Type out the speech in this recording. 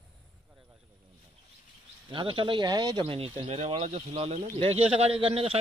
यहाँ तो चलो यह है जमीनी से मेरे वाला जो फिलहाल है ना, देखिए इस गाड़ी गन्ने के।